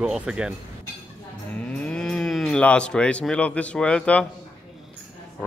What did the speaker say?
Go off again. Last race meal of this Vuelta.